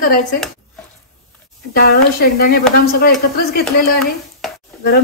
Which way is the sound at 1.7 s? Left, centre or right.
Left.